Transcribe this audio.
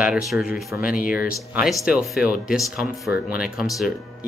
Bladder surgery for many years, I still feel discomfort when it comes to